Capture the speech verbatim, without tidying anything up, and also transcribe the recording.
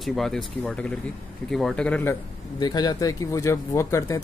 अच्छी बात है उसकी वाटर कलर की, क्योंकि वाटर कलर देखा जाता है कि वो जब वर्क करते हैं।